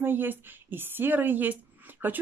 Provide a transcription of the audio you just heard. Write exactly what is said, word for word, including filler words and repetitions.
Есть, и серый есть. Хочу.